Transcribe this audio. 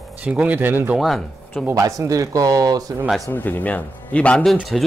진공이 되는 동안 좀 뭐 말씀드릴 것을 좀 말씀을 드리면, 이 만든 제조